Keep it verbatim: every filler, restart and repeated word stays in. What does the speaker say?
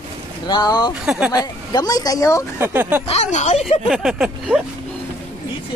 Drao, gamay, gamay kayo. Ah, nga oy.